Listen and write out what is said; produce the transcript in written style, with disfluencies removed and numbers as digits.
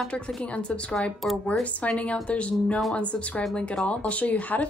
After clicking unsubscribe, or worse, finding out there's no unsubscribe link at all, I'll show you how to